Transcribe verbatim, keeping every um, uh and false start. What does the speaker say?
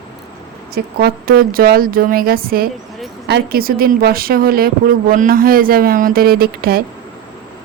যে কত জল জমে গেছে। আর কিছুদিন বর্ষা হলে পুরো বন্যা হয়ে যাবে আমাদের এদিকটায়।